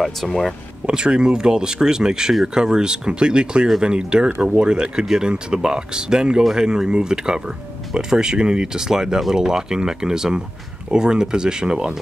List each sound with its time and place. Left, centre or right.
0.0 s speech: centre
0.8 s speech: right